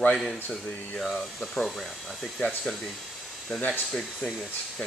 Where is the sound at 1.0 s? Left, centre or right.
Centre.